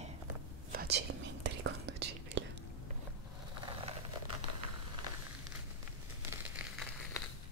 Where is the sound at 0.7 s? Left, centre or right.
Centre.